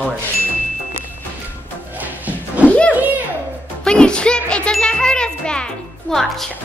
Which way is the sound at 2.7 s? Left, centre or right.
Centre.